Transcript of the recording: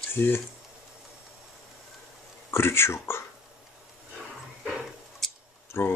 И крючок.